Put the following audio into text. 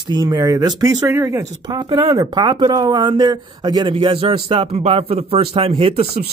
Steam area. This piece right here, again, just pop it on there. Pop it all on there. Again, if you guys are stopping by for the first time, hit the subscribe.